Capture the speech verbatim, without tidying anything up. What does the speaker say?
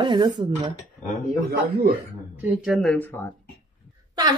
你这孙子。嗯，有点热。这真能穿。大。